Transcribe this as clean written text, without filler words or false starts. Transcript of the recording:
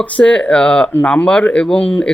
বক্সে নাম্বার এবং।